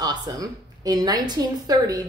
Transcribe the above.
Awesome. In 1930,